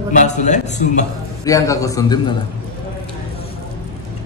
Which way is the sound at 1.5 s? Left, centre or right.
Centre.